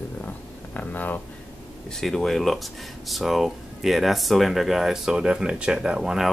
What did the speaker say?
I know you see the way it looks. So yeah, that's Sylndr, guys. So definitely check that one out.